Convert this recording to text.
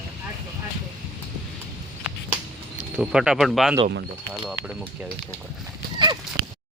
તો ફટાફટ બાંધો મંડો. હાલો, આપણે મૂકી આવે છોકરાને.